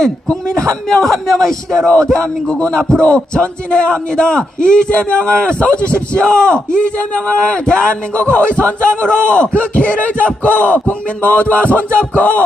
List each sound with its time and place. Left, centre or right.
0.0 s a man's voice: centre
2.1 s a man's voice: centre